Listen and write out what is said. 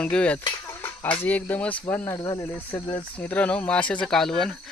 घेऊयात. आज एकदमच भन्नाट झालेलं आहे सगळंच मित्रांनो, माशाचं कालवण.